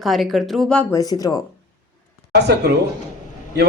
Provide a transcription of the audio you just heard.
ಕಾರ್ಯಕರ್ತರು ಭಾಗವಹಿಸಿದರು. ಶಾಸಕರು.